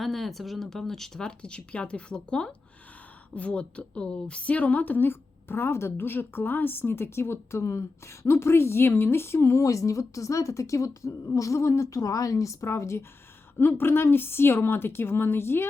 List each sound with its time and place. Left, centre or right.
0.0 s a woman's voice: centre; by 13.1 s left
13.6 s a woman's voice: left